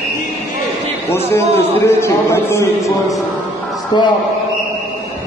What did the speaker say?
После этой встречи готовится. Стоп.